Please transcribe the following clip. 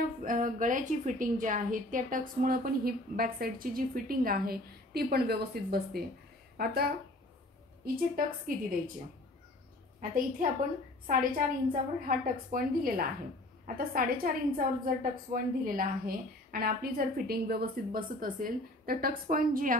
गळ्याची fitting जी आहे त्या टक्समुळं पण ही बॅकसाईडची जी फिटिंग आहे ती पण व्यवस्थित बसते. आता हिचे टक्स किती द्यायचे? आता इथे आपण 4.5 इंचावर हा टक्स पॉईंट दिलेला आहे. आता 4.5 इंचावर जर टक्स पॉईंट दिलेला आहे आणि आपली जर फिटिंग व्यवस्थित बसत असेल तर टक्स पॉईंट जी